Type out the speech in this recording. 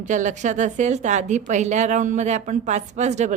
तुमच्या लक्षात असेल तर आधी पहिल्या राऊंडमध्ये आपण पाच पाच डबल.